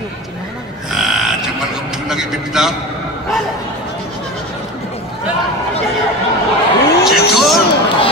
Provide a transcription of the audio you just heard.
아, 정말 엄청나게 밉니다. 제트.